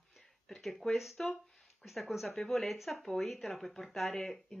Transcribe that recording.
Perché questa consapevolezza poi te la puoi portare in